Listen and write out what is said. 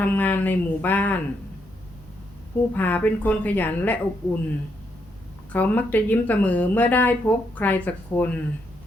ำงานในหมู่บ้าน ภูผาเป็นคนขยันและอบอุ่น เขามักจะยิ้มเสมอเมื่อได้พบใครสักคน